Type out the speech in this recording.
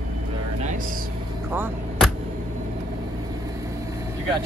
Very nice. Cool. You got